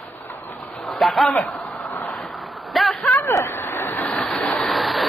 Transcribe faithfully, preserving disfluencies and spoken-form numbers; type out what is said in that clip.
Daar gaan we. Daar gaan we.